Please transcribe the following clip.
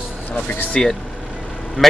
I don't know if you can see it.